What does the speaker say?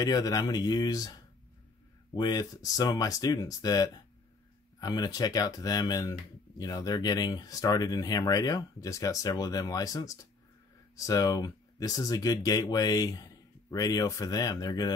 Radio that I'm going to use with some of my students that I'm going to check out to them, and you know, they're getting started in ham radio. Just got several of them licensed. So this is a good gateway radio for them. They're going